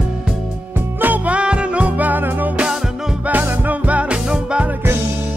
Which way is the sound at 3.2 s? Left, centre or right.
Right.